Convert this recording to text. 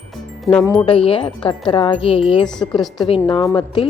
நம்முடைய கர்த்தராகிய இயேசு கிறிஸ்துவின் நாமத்தில்.